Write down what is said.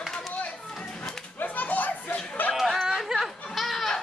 Where's my voice?